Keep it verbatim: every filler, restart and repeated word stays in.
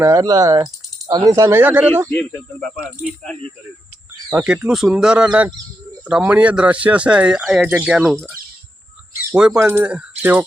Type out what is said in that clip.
એટલે અગ્નિસ્થાન અહીંયા કર્યો હતો. દેવ શંકર બાપા અગ્નિસ્થાન એ કર્યું. હા, કેટલું સુંદર અને રમણીય દ્રશ્ય છે એ- એ જગ્યાનું. કોઈ પણ સેવક.